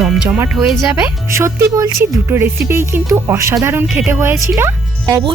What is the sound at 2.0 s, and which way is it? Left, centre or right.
Speech, right.